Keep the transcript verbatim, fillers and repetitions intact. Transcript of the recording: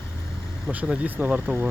Машина дійсно варта уваги.